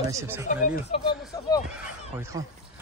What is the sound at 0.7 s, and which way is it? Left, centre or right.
Speech, centre.